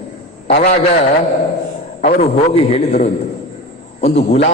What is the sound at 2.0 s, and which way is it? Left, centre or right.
A man's voice, left.